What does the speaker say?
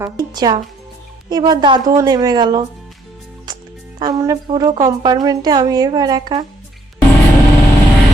যা, এবার দাদুও নেমে গেল। তার মানে পুরো কম্পার্টমেন্টে আমি এবার একা।